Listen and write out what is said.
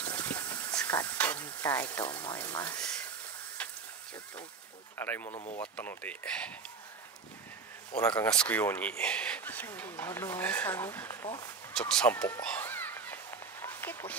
使ってみたいと思います。ちょっと洗い物も終わったので、お腹がすくようにちょっと散歩。結構。